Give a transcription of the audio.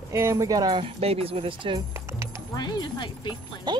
And we got our babies with us too. Ryan is like face planting.